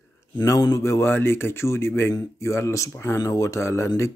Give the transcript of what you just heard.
Nawnuɓe waali ka cuuɗi ɓen, yo Allah subhanahu wa ta'ala ndekku.